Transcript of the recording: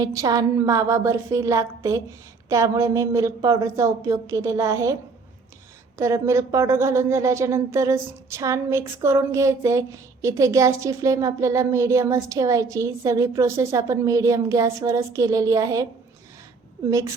छान मावा बर्फी लागते, त्यामुळे मी मिल्क पावडरचा उपयोग केलेला आहे. तर मिल्क पावडर घालून झाल्याच्यानंतर छान मिक्स करून घ्यायचे. इथे गॅसची फ्लेम आपल्याला मीडियमच ठेवायची. सगळी प्रोसेस आपण मीडियम गॅसवरच केलेली आहे. मिक्स.